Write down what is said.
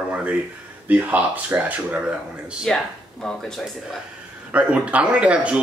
One of the Hopscratch or whatever that one is. Yeah, well, good choice either way. All right, well, I wanted to have Jules